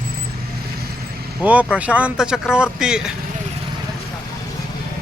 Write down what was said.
ಓ, ಪ್ರಶಾಂತ ಚಕ್ರವರ್ತಿ.